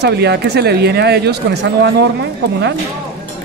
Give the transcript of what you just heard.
Que se le viene a ellos con esa nueva norma comunal?